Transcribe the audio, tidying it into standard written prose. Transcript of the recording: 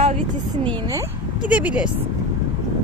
Vitesini gidebilirsin.